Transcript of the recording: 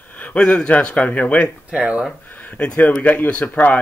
What's up, the Johnny Squad? I'm here with Taylor. And Taylor, we got you a surprise.